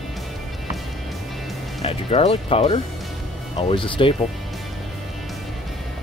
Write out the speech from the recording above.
Add your garlic powder, always a staple.